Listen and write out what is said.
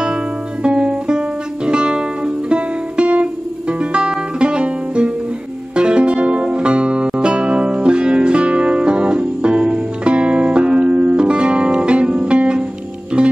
(no speech)